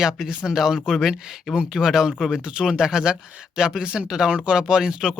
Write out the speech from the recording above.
Application download করবেন এবং কীভাবে ডাউনলোড করবেন, তো চলুন দেখা যাক। তো অ্যাপ্লিকেশানটা ডাউনলোড করার পর ইনস্টল।